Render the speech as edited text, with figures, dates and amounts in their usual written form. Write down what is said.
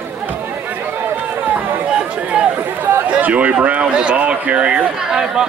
Joey Brown, the ball carrier.